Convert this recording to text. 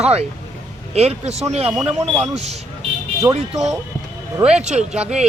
হয় এর পেছনে এমন এমন মানুষ জড়িত রয়েছে যাদের।